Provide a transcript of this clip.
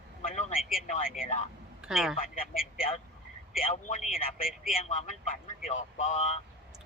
มันลงให้เซียนน้อยนี่ล่ะ ค่ะ เลขฝันกับแม่น สิเอาหมู่นี่ล่ะไปเสี่ยงว่ามันฝันมันสิออกบ่